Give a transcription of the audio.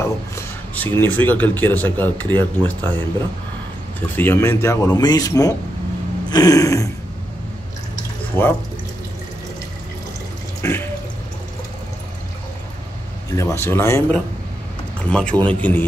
Significa que él quiere sacar cría con esta hembra. Sencillamente hago lo mismo. Swap. Y le vacío la hembra al macho de una esquinita.